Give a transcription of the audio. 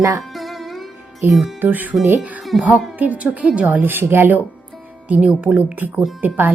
না। এই উত্তর শুনে ভক্তের চোখে জল এসে গেল। তিনি উপলব্ধি করতে পারলেন।